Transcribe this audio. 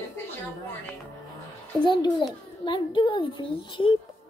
And then do a V shape.